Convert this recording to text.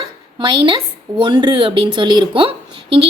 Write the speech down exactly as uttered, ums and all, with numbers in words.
Minus ஒன்று அப்படின்னு சொல்லியிருக்கோம். இங்கே.